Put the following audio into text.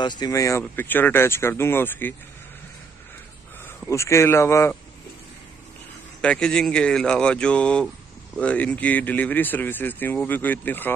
थी, मैं यहाँ पे पिक्चर अटैच कर दूंगा उसकी। उसके अलावा पैकेजिंग के अलावा जो इनकी डिलीवरी सर्विसेज थी वो भी कोई इतनी ख़ास।